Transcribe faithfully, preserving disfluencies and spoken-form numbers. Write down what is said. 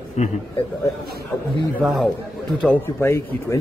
Mm-hmm. Uh, uh, we vow tutaoccupy hii kitu.